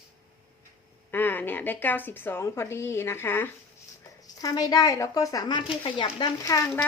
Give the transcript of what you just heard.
เนี่ยได้ 92 พอดีนะคะ ถ้าไม่ได้เราก็สามารถที่ขยับด้านข้างได้